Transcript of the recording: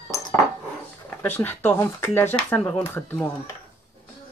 باش نحطوهم في الثلاجة حتى نبغيو نخدموهم.